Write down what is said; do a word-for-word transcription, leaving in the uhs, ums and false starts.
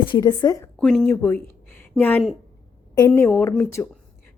ശിരസ് കുനിഞ്ഞുപോയി. ഞാൻ എന്നെ ഓർമ്മിച്ചു.